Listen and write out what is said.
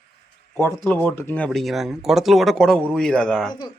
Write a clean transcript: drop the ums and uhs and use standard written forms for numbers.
குடத்துல போட்டுக்குங்க அப்படிங்கிறாங்க. குடத்துல போட்டால் குடம் உருவிடாதா?